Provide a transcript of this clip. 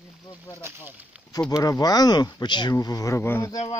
По барабану. По барабану? Почему по барабану? Ну давай.